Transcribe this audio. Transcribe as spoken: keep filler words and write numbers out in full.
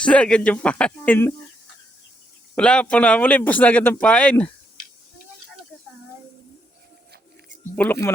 Na agad yung pain. Wala pa na huli, bus na agad ang pain. Ganyan talaga tayo. Bulok mo.